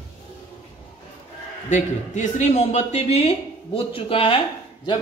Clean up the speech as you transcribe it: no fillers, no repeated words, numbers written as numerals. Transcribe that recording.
देखिए तीसरी मोमबत्ती भी बुझ चुका है। जब